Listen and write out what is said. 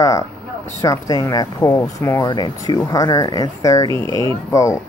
Up something that pulls more than 238 volts.